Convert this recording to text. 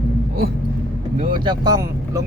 โอ้ ดูเจ้ากล้องลง